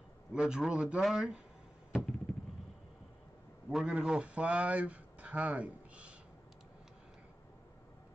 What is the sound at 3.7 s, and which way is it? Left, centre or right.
Speech, centre.